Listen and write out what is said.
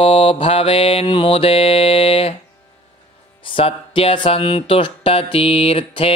भवेन्मुदे। सत्यसन्तुष्टतीर्थे।